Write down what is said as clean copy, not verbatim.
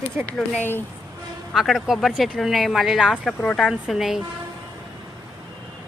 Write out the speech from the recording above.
చెట్లు ఉన్నాయి, అక్కడ కొబ్బరి చెట్లు ఉన్నాయి, మళ్ళీ లాస్ట్లో క్రోటాన్స్ ఉన్నాయి.